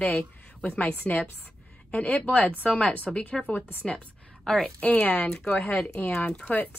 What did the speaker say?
Today with my snips, and it bled so much, so be careful with the snips. All right, and go ahead and put